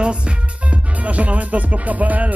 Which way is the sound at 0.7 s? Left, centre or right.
Right.